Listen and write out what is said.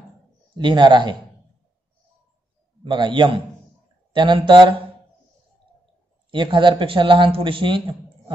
लिहिणार आहे. बघा, यम. त्यानंतर 1000पेक्षा लहान थोडीशी.